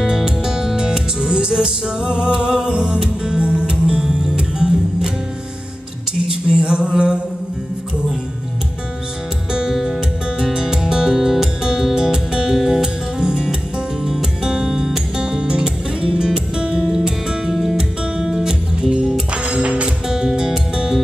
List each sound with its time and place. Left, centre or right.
0.0 s music: centre
6.5 s music: right
6.9 s mantra: right
9.5 s music: centre
20.1 s music: centre